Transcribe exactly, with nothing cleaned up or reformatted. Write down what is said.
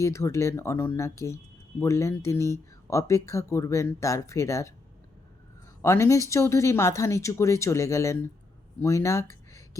ধরলেন অনন্যাকে, বললেন তিনি অপেক্ষা করবেন তার ফেরার। অনিমেষ চৌধুরী মাথা নিচু করে চলে গেলেন। মৈনাক।